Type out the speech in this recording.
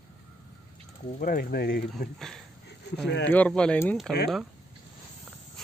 കൂറ വരുന്ന. അടി ഉറപ്പല്ലേ അതിന് കണ്ടാ.